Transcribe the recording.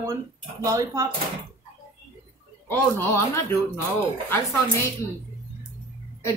One lollipop. Oh no, I'm not doing no. I saw Nate and